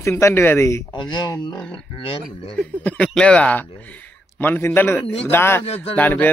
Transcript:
తింతంటివి అది. అదే ఉన్నది. లేదు లేదు. లేదా? మన తింతంటి దాని పేరు.